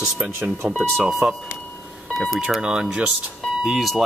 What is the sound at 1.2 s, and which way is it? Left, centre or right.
Speech, centre.